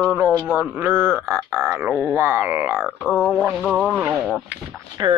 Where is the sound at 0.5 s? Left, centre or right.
Right.